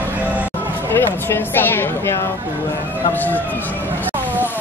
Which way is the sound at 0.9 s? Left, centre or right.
Left.